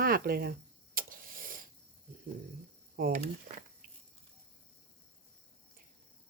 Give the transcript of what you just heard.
ากเลยค่ะ หอม